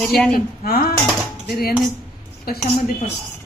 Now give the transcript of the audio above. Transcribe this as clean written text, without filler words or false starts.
बिर्याणी. हा, बिर्याणी कशामध्ये पण.